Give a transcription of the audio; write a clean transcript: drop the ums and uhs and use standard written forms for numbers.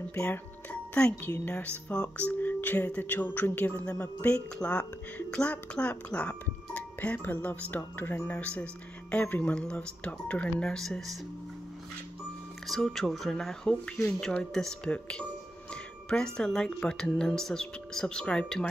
Bear. Thank you, Nurse Fox, cheered the children, giving them a big clap. Clap, clap, clap. Peppa loves doctor and nurses. Everyone loves doctor and nurses. So children, I hope you enjoyed this book. Press the like button and subscribe to my